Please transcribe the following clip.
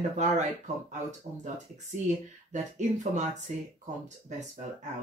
De waarheid komt uit, omdat ik zie dat informatie komt best wel uit.